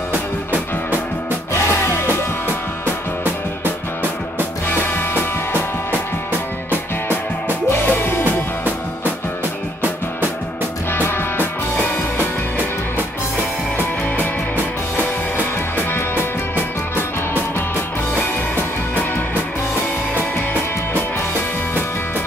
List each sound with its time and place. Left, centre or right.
1.5 s music: left
4.6 s music: left
7.7 s music: left
10.9 s music: left
15.0 s music: left